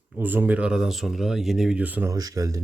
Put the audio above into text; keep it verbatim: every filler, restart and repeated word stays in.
Uzun bir aradan sonra yeni videosuna hoş geldiniz.